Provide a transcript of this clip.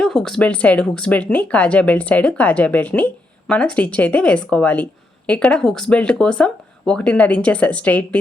Hooks belt side hooks బెల్ట్ని, కాజా belt side కాజా బెల్ట్ని మనం stitch అయితే వేసుకోవాలి. ఇక్కడ హుక్స్ బెల్ట్ కోసం 1.5 inches straight piece.